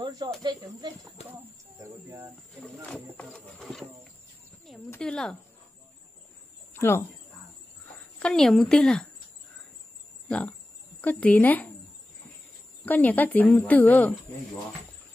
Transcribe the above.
Niam mus twg lawm? Los, koj niam mus twg lawm? Los, koj txiv ne? Koj niam koj txiv mus twg?